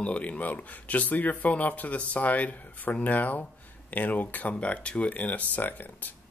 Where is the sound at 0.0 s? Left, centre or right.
Left.